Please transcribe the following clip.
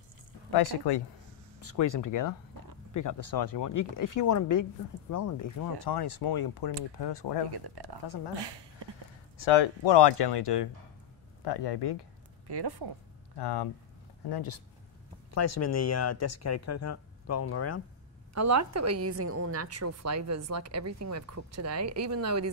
Basically, squeeze them together. Pick up the size you want. If you want them big, roll them big. If you want them tiny, small, you can put them in your purse or whatever. Bigger the better. Doesn't matter. So what I generally do, about yay big. Beautiful. And then just place them in the desiccated coconut, roll them around. I like that we're using all natural flavours, like everything we've cooked today, even though it is